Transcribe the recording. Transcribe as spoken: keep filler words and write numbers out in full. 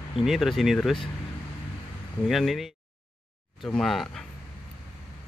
Ini terus, ini terus. Kemungkinan ini cuma.